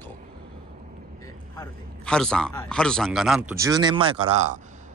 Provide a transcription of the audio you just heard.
ハルさん、はい。ハルさんがなんと10年前から。